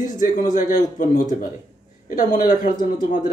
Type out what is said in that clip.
যে কোনো জায়গায় উৎপন্ন হতে পারে। এটা মনে রাখার জন্য তোমাদের।